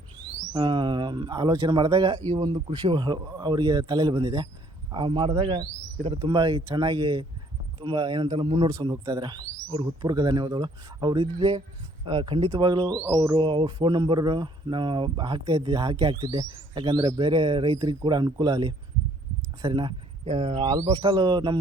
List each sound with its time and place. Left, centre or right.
0.5 s speech: centre